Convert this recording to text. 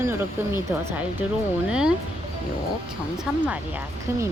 눈으로 금이 더 잘 들어오는 요 경산마리아 금이.